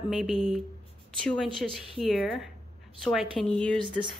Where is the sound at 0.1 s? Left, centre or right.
Centre.